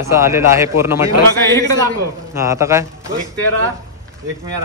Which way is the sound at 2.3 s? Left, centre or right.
Centre.